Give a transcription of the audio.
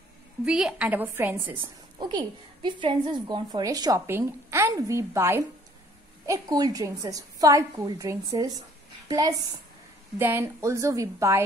We and our friends is, okay, we friends is gone for a shopping and we buy a cool drinks, 5 cool drinks, plus then also we buy.